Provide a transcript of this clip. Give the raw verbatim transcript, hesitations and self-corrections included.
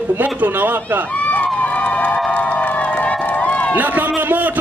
Moto unawaka, na kama moto.